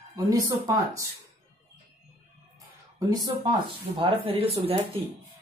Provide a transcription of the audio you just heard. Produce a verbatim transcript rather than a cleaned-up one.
उन्नीस सौ पाँच उन्नीस सौ पाँच जो भारत में रेल सुविधाएं थी।